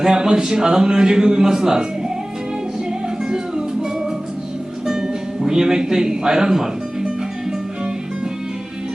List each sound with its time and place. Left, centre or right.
0.0 s a man's voice: centre
3.2 s music: centre
4.9 s music: centre